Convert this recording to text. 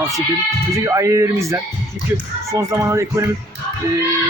Tavsiye ederim. Özellikle ailelerimizden. Çünkü son zamanlarda ekonomik